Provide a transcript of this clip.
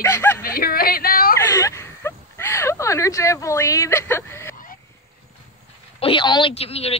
YouTube video right now. On her trampoline. We only communicate.